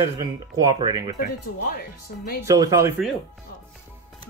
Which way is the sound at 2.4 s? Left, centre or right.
Centre.